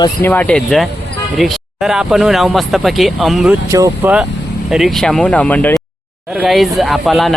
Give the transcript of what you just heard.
बसनी वाटेत जाय रिक्षा. तर आपण नाव मस्तपैकी अमृत चौक रिक्षा म्हणून मंडळी. तर गाईज, आपल्याला.